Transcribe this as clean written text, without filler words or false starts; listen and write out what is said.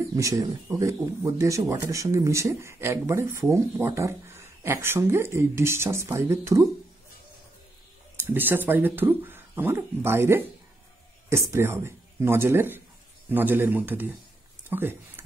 মিশে যাবে। ওকে, উপর দিয়ে এসে ওয়াটারের সঙ্গে মিশে একবারে ফোম ওয়াটার একসঙ্গে এই ডিসচার্জ পাইপের থ্রু আমার বাইরে স্প্রে হবে নজেলের মধ্যে দিয়ে। ওকে।